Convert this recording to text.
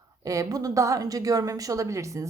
Bunu daha önce görmemiş olabilirsiniz.